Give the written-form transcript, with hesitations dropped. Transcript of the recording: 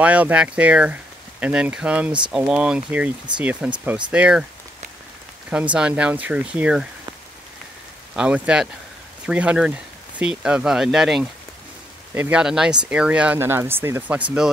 While back there, and then comes along here. You can see a fence post there. Comes on down through here with that 300 feet of netting. They've got a nice area, and then obviously the flexibility.